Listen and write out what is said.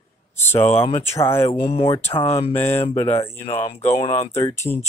So I'm gonna try it one more time, man. But you know, I'm going on 13